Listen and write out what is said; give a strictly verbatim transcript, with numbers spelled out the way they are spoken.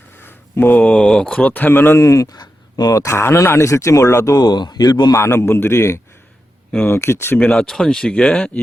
뭐 그렇다면은 어, 다는 아니실지 몰라도 일부 많은 분들이 어, 기침이나 천식에.